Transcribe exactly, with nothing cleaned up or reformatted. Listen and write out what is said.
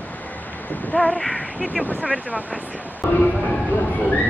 Dar e timpul să mergem acasă.